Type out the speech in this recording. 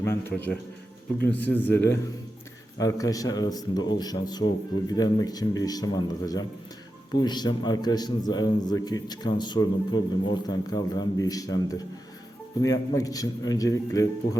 Ercüment Hoca. Bugün sizlere arkadaşlar arasında oluşan soğukluğu gidermek için bir işlem anlatacağım. Bu işlem arkadaşınızla aranızdaki çıkan sorunu, problemi ortadan kaldıran bir işlemdir. Bunu yapmak için öncelikle bu